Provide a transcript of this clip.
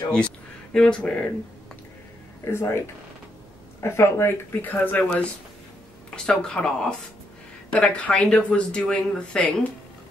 You know what's weird? Is like, I felt like because I was so cut off that I kind of was doing the thing.